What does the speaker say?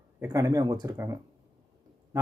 Economy அவங்க வச்சுருக்காங்க.